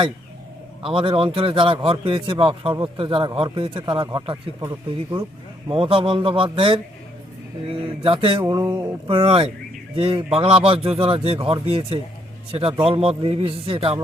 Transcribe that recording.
আমাদের অঞ্চলে যারা ঘর পেয়েছে বা সর্বত্র যারা ঘর পেয়েছে তারা ঘরটা ঠিকমতো তৈরি করুক। মমতা বন্দ্যোপাধ্যায়ের যাতে অনুপ্রেরণায় যে বাংলা আবাস যোজনা যে ঘর দিয়েছে সেটা দলমত নির্বিশেষে এটা আমরা।